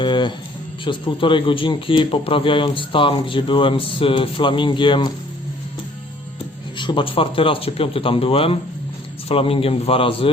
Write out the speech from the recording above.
Przez półtorej godzinki poprawiając tam, gdzie byłem z Flamingiem, już chyba czwarty raz czy piąty tam byłem, z Flamingiem dwa razy.